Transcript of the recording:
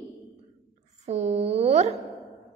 4.